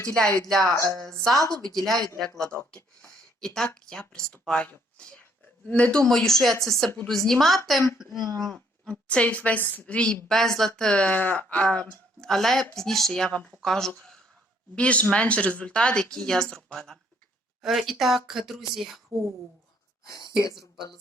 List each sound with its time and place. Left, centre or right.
0.0 s speech: centre
6.1 s speech: centre
8.2 s speech: right
8.4 s speech: centre
14.8 s speech: centre
20.1 s speech: left